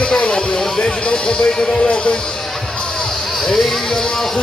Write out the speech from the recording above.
Doorlopen jongens, deze kant gewoon beter doorlopen. Helemaal goed.